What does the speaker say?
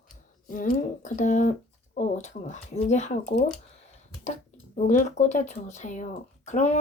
그 다음, 잠깐만. 여기 하고, 딱 여기를 꽂아주세요. 그러면.